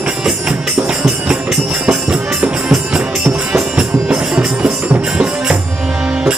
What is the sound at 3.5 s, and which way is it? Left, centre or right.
Music, right.